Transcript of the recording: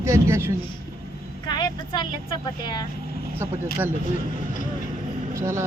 त्याच गॅशूनी. काय आता चालल्यात चपात्या. चपात्या चालल्या. चला.